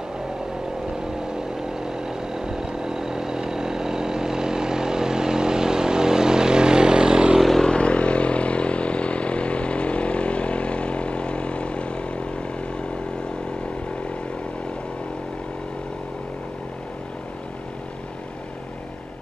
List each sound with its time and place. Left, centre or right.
1.1 s vehicle: centre
7.6 s motorcycle: left